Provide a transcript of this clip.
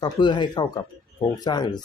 ก็เพื่อให้เข้ากับโครงสร้างหรือ